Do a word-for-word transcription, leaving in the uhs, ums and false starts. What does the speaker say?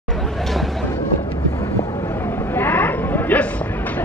Yes.